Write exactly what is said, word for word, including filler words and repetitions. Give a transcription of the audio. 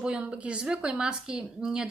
Jakiejś zwykłej maski nie.